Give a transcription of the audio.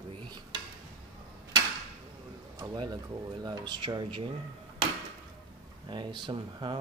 A while ago while I was charging, I somehow